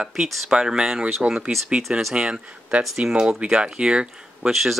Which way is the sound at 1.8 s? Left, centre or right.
Centre.